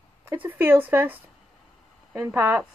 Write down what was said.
It's a feels fest in parts.